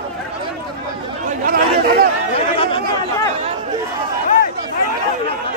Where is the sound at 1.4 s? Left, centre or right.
Right.